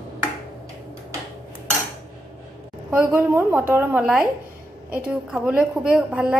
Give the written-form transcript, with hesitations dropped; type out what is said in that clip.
হৈ গ'ল মোৰ মটৰ মলাই। এইটো খাবলৈ খুবেই ভাল লাগে।